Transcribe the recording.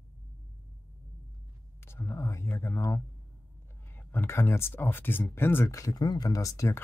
Ah, hier genau. Man kann jetzt auf diesen Pinsel klicken, wenn das Diagramm